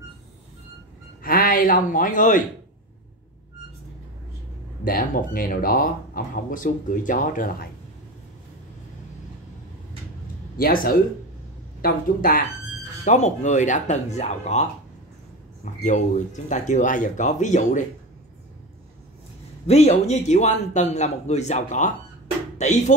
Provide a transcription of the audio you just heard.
Hài lòng mọi người, để một ngày nào đó ông không có xuống cưỡi chó trở lại. Giả sử trong chúng ta có một người đã từng giàu có, mặc dù chúng ta chưa ai giàu có, ví dụ đi, ví dụ như chị Oanh từng là một người giàu có, tỷ phú.